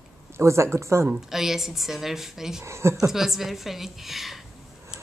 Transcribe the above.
Was that good fun? Oh yes, it's very funny. It was very funny.